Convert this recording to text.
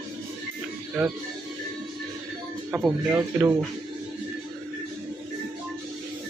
เดี๋ยว ครับผมเดี๋ยวไปดู